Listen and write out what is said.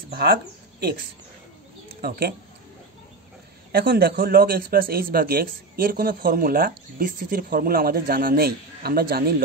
ভাগ এক্স। ওকে, এখন দেখো log x plus H ভাগ এক্স এর কোনো ফর্মুলা, বিস্তৃতির ফর্মুলা আমাদের জানা নেই। আমরা জানি।